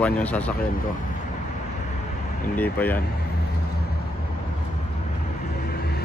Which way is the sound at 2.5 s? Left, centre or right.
Centre.